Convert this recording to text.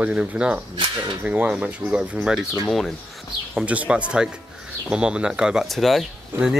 Tidying everything up and putting everything away and make sure we got everything ready for the morning. I'm just about to take my mum and that go back today. And then